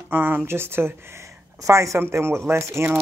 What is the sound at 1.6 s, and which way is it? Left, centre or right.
Speech, right.